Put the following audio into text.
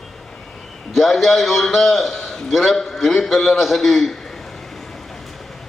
ज्या ज्या योजना गरीब कल्याणासाठी.